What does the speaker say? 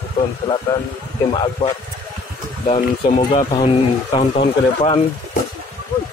Buton Selatan, Kemah Akbar, dan semoga tahun-tahun ke depan.